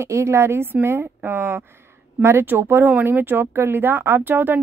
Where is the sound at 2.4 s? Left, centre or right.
Right.